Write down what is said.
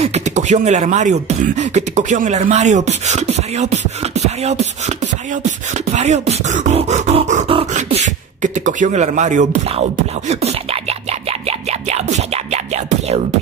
Que te cogió en el armario, que te cogió en el armario, que te cogió en el armario.